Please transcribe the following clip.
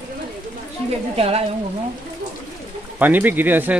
Pani bi giri ase.